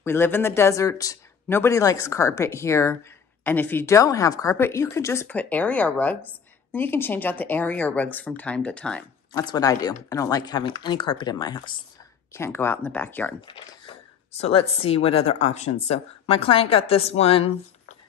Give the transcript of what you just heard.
We live in the desert. Nobody likes carpet here. And if you don't have carpet, you could just put area rugs and you can change out the area rugs from time to time. That's what I do. I don't like having any carpet in my house. Can't go out in the backyard. So let's see what other options. So my client got this one.